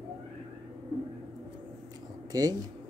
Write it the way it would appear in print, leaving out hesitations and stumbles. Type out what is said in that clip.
Okay.